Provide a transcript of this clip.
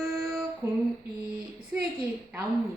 이 수액이 나옵니다.